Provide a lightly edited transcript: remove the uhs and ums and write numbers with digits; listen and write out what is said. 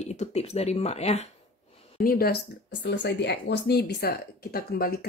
Itu tips dari mak ya. Ini udah selesai di egg wash nih, bisa kita kembalikan.